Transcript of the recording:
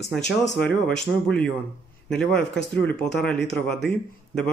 Сначала сварю овощной бульон. Наливаю в кастрюлю 1,5 литра воды, добавляю.